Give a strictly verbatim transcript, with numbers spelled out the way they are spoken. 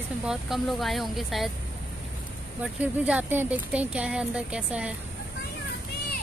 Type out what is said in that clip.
इसमें बहुत कम लोग आए होंगे शायद, बट फिर भी जाते हैं, देखते हैं क्या है अंदर, कैसा है।